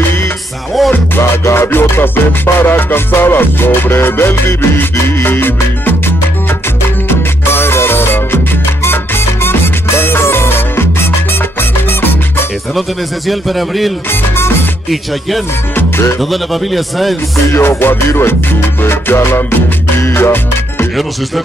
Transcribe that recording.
Sabor. La gaviota se para cansada sobre del DVD. Esta nota en especial para Abril y Chayán, toda la familia Sáenz. Y yo guajiro estuve chalando un día. Ya nos está.